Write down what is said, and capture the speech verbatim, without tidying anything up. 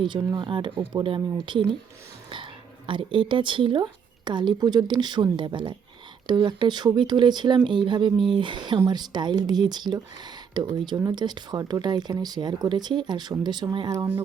এই জন্য আর ওপরে আমি উঠিনি। আর এটা ছিল কালী পুজোর দিন সন্ধ্যাবেলায়। তো একটা ছবি তুলেছিলাম, এইভাবে মেয়ে আমার স্টাইল দিয়েছিল, তো ওই জন্য জাস্ট ফটোটা এখানে শেয়ার করেছি। আর সন্ধ্যের সময় আর অন্য।